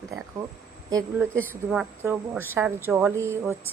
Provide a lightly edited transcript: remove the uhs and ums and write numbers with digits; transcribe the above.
দেখো, এগুলোতে শুধুমাত্র বর্ষার জলই হচ্ছে।